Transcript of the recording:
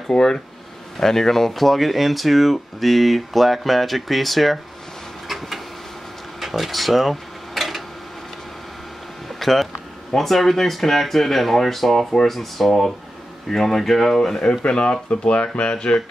Cord, and you're going to plug it into the Blackmagic piece here, like so. Okay. Once everything's connected and all your software is installed, you're going to go and open up the Blackmagic.